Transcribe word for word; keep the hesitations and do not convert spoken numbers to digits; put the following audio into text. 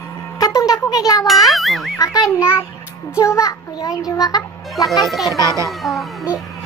Katong dako kay lawas? Ah. Akan na. Jowa ko yun, jowa ka. Lakas kay ba? Barkada. Oh, di.